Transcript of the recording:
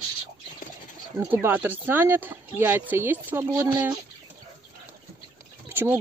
Инкубатор занят, яйца есть свободные. Почему